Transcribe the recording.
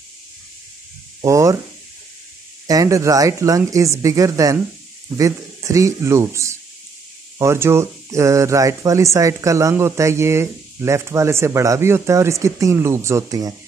और and right lung is bigger than with 3 lobes. और जो राइट वाली साइड का लंग होता है ये लेफ्ट वाले से बड़ा भी होता है और इसकी 3 लूब्स होती हैं।